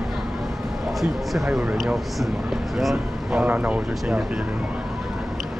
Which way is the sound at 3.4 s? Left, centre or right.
Centre.